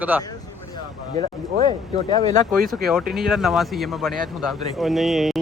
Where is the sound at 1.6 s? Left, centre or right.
Centre.